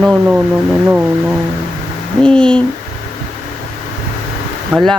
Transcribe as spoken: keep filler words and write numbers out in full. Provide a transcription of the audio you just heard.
No, no, no, no, no, no. Ming. Wala.